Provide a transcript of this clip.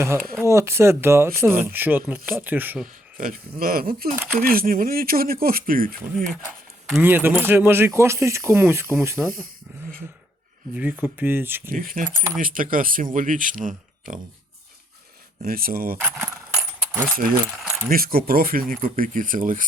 Оце да, це Стан. Зачетно. Та ти що? Так, да, ну це різні, вони нічого не коштують. Вони Ні, то може і коштують комусь, комусь надо? 2 копієчки. Їхня цінність така символічна. Там. Не цього. Ось є низькопрофільні копійки, це.